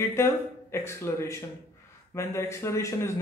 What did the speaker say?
Negative acceleration. When the acceleration is